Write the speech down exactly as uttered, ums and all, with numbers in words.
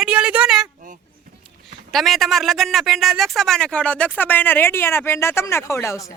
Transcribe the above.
Radio લીધો ને તમે તમારા લગ્નના પેંડા દક્ષાબાને ખવડાવો, દક્ષાબા એના રેડિયાના પેંડા તમને ખવડાવશે.